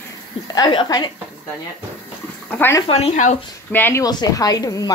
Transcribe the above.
I find it. Is it done yet? I find it funny how Mandy will say hi to